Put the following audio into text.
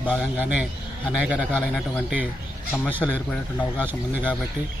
భాగంగానే అనేక రకాలైనటువంటి సమస్యలు ఏర్పడేటువంటి అవకాశం ఉంది కాబట్టి.